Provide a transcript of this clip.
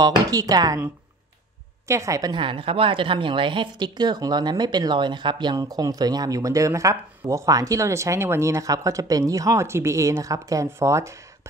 บอกวิธีการ แก้ไขปัญหานะครับ ว่าจะทำอย่างไรให้สติกเกอร์ของเรานั้นไม่เป็นรอยนะครับ ยังคงสวยงามอยู่เหมือนเดิมนะครับ หัวขวานที่เราจะใช้ในวันนี้นะครับ ก็จะเป็นยี่ห้อ TBA นะครับแกนฟอร์ส